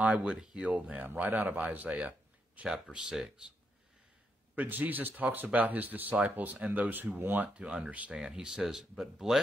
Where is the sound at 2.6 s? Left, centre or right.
Centre.